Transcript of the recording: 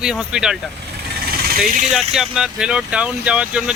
হসপিটালটা। তো এইদিকে যাচ্ছি আপনার ভেলোর টাউন যাওয়ার জন্য।